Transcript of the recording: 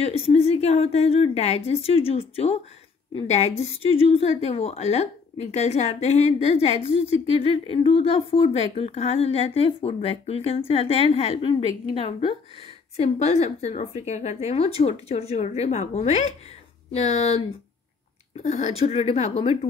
जो इसमें से क्या होता है, जो डाइजेस्टिव जूस होते हैं वो अलग निकल जाते हैं। The digestive secreted into the food vacuole, कहाँ चले जाते हैं, फूड वैक्यूल के अंदर जाते हैं। And help in breaking down the simple substance. और फिर क्या करते हैं, वो छोटे छोटे छोटे भागों में, छोटे छोटे भागों में।